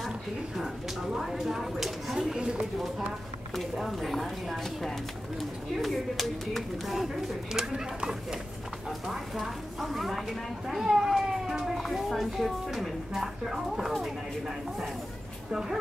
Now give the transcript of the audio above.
Cheese Hunk, a large bag with 10 individual packs is only 99 cents. Junior Dippers Cheese and Crackers or Cheese and Pretzel Sticks, a 5-pack, only 99 cents. Delicious Sun Chip cinnamon snacks are also only 99 cents. So hurry.